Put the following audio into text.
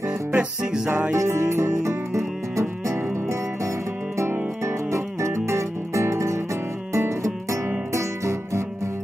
precisa ir.